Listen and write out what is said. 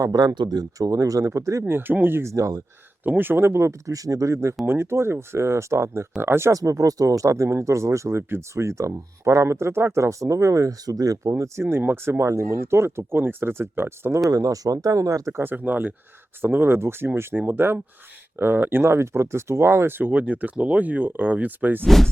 Brand 1, що вони вже не потрібні. Чому їх зняли? Тому що вони були підключені до рідних моніторів штатних. А зараз ми просто штатний монітор залишили під свої там параметри трактора, встановили сюди повноцінний максимальний монітор Topcon X35. Встановили нашу антенну на RTK сигналі, встановили двохсімочний модем і навіть протестували сьогодні технологію від SpaceX.